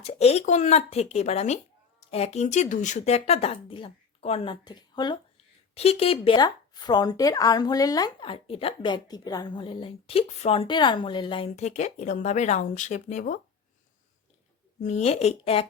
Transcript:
আচ্ছা, এই কর্নার থেকে এবার আমি 1 ইঞ্চি 2 সুতে একটা দাগ দিলাম কর্নার থেকে, হলো। ঠিক এই বেড়া ফ্রন্টের আর্মহোলের লাইন আর এটা ব্যাক ডিপের আর্মহোলের লাইন। ঠিক ফ্রন্টের আর্মহোলের লাইন থেকে এরমভাবে রাউন্ড শেপ নেব, নিয়ে এই 1